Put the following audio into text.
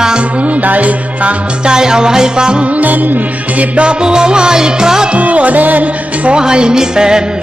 งใดตั้งใจเอาไว้ฟังแน่นหยิบดอกบัวไหว้พระทั่วแดนขอให้มีแฟน